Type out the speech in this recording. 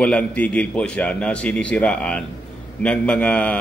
Walang tigil po siya na sinisiraan ng mga